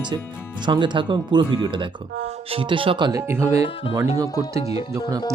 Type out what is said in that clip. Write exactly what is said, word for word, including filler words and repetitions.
সঙ্গে থাকো এবং পুরো ভিডিওটা দেখো। শীতের সকালে এভাবে মর্নিং ওয়াক করতে গিয়ে যখন আপনি।